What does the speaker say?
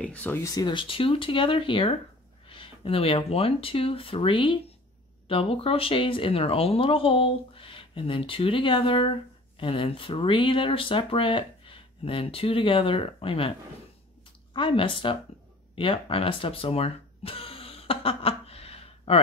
So you see there's 2 together here, and then we have 1, 2, 3 double crochets in their own little hole, and then 2 together, and then 3 that are separate, and then 2 together. Wait a minute. I messed up. Yep, I messed up somewhere. All right.